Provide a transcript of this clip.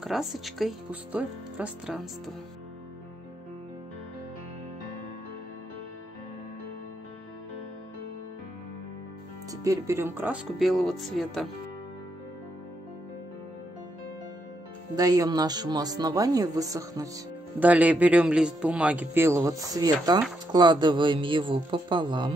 красочкой пустое пространство. Теперь берем краску белого цвета. Даем нашему основанию высохнуть. Далее берем лист бумаги белого цвета, складываем его пополам.